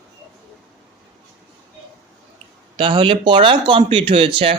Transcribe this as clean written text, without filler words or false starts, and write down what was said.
তাহলে পড়া কমপ্লিট হয়েছে।